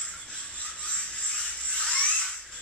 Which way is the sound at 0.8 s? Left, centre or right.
Centre.